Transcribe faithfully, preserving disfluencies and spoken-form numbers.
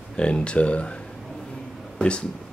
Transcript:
And uh, this.